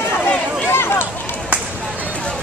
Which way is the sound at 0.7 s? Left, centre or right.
Left.